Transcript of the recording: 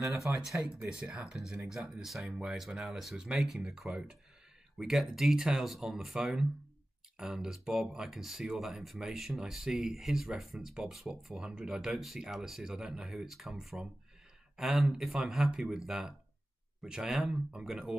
And then if I take this, it happens in exactly the same way as when Alice was making the quote. We get the details on the phone, and as Bob, I can see all that information. I see his reference, BobSwap 400. I don't see Alice's. I don't know who it's come from. And if I'm happy with that, which I am, I'm going to